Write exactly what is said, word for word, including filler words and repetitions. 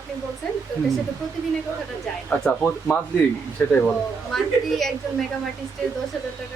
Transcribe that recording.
আপনি বলছেন, তো ওটার সাথে প্রতিদিনের কথাটা যায় না। আচ্ছা, মান্থলি সেটাই বলো। মান্থলি একজন মেকআপ আর্টিস্টের দশ হাজার টাকা।